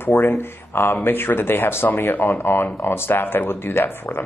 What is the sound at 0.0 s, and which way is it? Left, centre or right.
Speech, left.